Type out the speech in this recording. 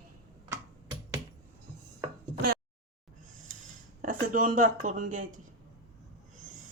असे दोन भाग करून घ्यायचे.